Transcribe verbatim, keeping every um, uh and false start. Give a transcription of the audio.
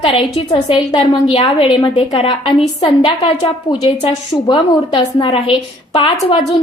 करायचीच असेल तर मग या वेळेमध्ये करा. आणि संध्याकाळच्या पूजेचा शुभ मुहूर्त असणार आहे पाच वाजून.